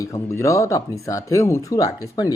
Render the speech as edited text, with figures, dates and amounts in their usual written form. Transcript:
ગુજરાત, આપની સાથે હું છું રાકેશ પંડ્યા.